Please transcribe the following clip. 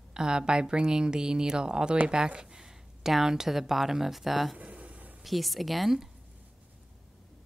by bringing the needle all the way back down to the bottom of the piece again.